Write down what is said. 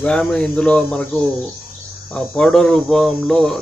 వ్యామ్ ఇందులో మనకు పౌడర్ రూపంలో.